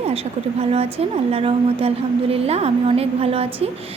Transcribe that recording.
আশা করি ভালো আছেন। আল্লাহর রহমতে আলহামদুলিল্লাহ আমি অনেক ভালো আছি।